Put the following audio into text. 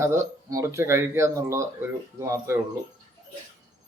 അത് മുറിച്ച് കഴിക്കുക എന്നുള്ള ഒരു ഇത് മാത്രമേ ഉള്ളൂ.